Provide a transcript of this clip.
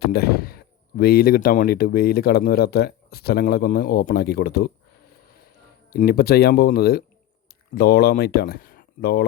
വെയിൽ കിട്ടാൻ വേണ്ടിയിട്ട് വെയിൽ കടന്നു വരാത്ത സ്ഥലങ്ങളൊക്കെ ഒന്ന് ഓപ്പൺ ആക്കി കൊടുത്തു. ഇനിയിപ്പോൾ ചെയ്യാൻ പോകുന്നത് ഡോളോമൈറ്റാണ്.